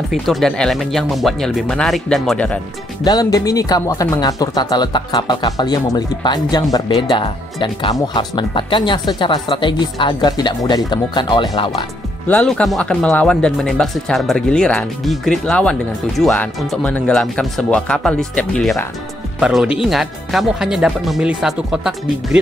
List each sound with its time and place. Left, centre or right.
0.1 s speech: centre
3.0 s speech: centre
12.3 s speech: centre